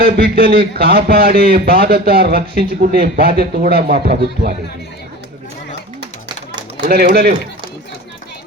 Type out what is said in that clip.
బిడ్డని కాపాడే బాధ్యత, రక్షించుకునే బాధ్యత కూడా మా ప్రభుత్వానికి. ఉండలేవు, ఉండలేవు.